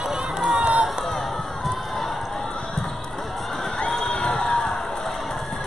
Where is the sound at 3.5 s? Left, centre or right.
Centre.